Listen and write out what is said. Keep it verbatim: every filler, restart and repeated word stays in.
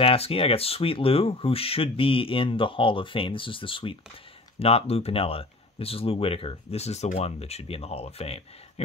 Asky. I got Sweet Lou, who should be in the Hall of Fame. This is the Sweet, not Lou Piniella. This is Lou Whitaker. This is the one that should be in the Hall of Fame.